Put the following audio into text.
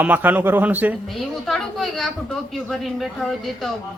માખાનું કરવાનું છે. એવું થોડું કોઈ કે આખું ટોપિયું ભરીને બેઠા હોય તે તો.